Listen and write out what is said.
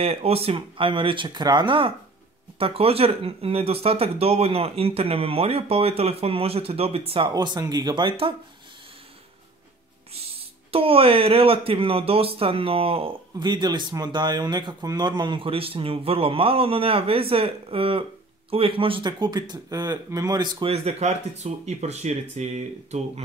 Osim, ajmo reći, ekrana, također nedostatak dovoljno interne memorije, pa ovaj telefon možete dobiti sa 8 GB. To je relativno dosta, no vidjeli smo da je u nekakvom normalnom korištenju vrlo malo, no nema veze, uvijek možete kupiti memorijsku SD karticu i proširiti tu.